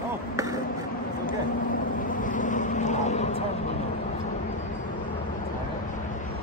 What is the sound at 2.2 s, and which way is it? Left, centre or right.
Vehicle, left.